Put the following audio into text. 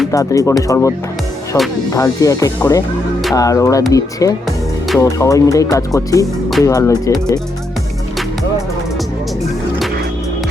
তাড়াতাড়ি করে শরবত সব ঢালছি এক এক করে, আর ওরা দিচ্ছে। তো সবাই মিলেই কাজ করছি, খুবই ভালো লাগছে।